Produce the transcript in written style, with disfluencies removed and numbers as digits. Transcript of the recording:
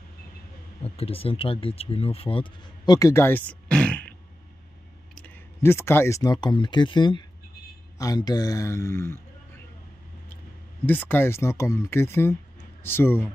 Okay, the central gateway, no fault. Okay, guys, this car is not communicating, and this car is not communicating. So.